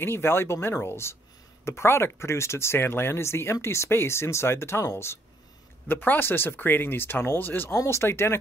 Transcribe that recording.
Any valuable minerals. The product produced at Sandland is the empty space inside the tunnels. The process of creating these tunnels is almost identical.